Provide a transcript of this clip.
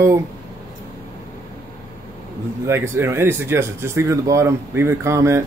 Like I said, you know, any suggestions, just leave it in the bottom, leave a comment.